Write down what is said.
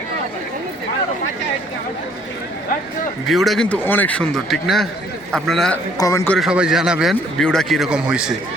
ভিউটা কিন্তু অনেক সুন্দর, ঠিক না? আপনারা কমেন্ট করে সবাই জানাবেন ভিউটা কীরকম হয়েছে।